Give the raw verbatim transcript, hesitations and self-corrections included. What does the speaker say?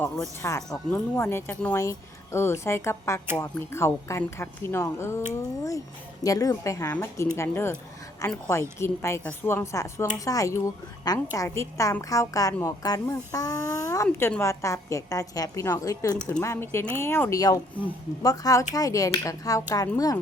อกรสชาติออกนัวๆแหน่จักหน่อย เออ ใส่กับปลากรอบนี่เข้ากันคักพี่น้องเอ้ย อย่าลืมไปหามากินกันเด้อ อันข่อยกินไปกับซวงสะซวงซ่ายอยู่ หลังจากติดตามข่าวการหมอการเมืองตาม จนว่าตาเปียกตาแฉะพี่น้องเอ้ยตื่นขึ้นมามีแต่แนวเดียว บ่ข่าวชายแดนกับข่าวการเมือง